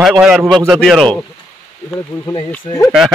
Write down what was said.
কহাই আৰু ফুৰবা খোজা তুই আৰু। এইফালে বৰষুণ আহি আছে।